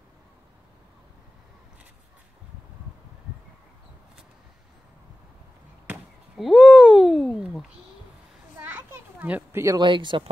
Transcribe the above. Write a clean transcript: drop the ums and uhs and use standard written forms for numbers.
Woo! Is that a good one? Yep, put your legs up.